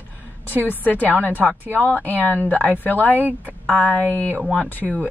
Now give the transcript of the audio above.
to sit down and talk to y'all, and I feel like I want to